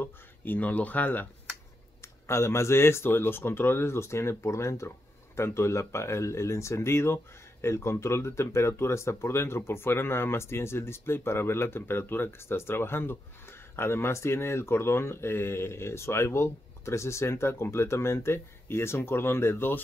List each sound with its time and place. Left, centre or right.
0.0 s speech: left
2.0 s speech: left